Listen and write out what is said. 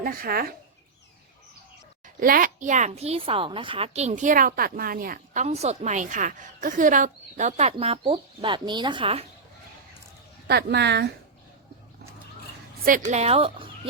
นะคะ และอย่างที่สองนะคะ กิ่งที่เราตัดมาเนี่ยต้องสดใหม่ค่ะ ก็คือเราตัดมาปุ๊บแบบนี้นะคะ ตัดมา เสร็จแล้ว